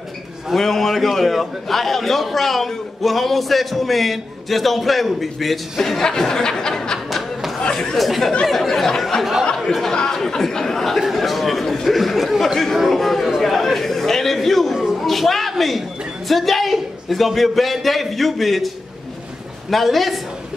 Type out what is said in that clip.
We don't want to go there. I have no problem with homosexual men. Just don't play with me, bitch. And if you try me today, it's gonna be a bad day for you, bitch. Now listen.